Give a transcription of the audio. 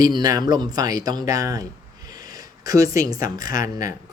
ดินน้ำลมไฟต้องได้ คือสิ่งสำคัญน่ะ